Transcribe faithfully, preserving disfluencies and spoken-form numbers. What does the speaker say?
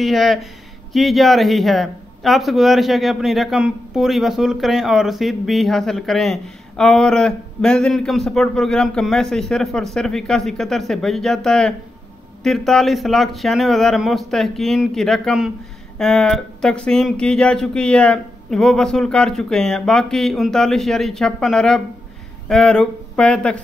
है की जा रही है। आपसे गुजारिश है कि अपनी रकम पूरी वसूल करें और रसीद भी हासिल करें। और बेनज़ीर income support programme का मैसेज सिर्फ और सिर्फ इक्यासी कतर से भेजा जाता है। तिरतालीस लाख छियानवे हज़ार मुस्तहिकीन की रकम तकसीम की जा चुकी है, वो वसूल कर चुके हैं। बाकी उनतालीस इशारिया छप्पन अरब रुपए तक।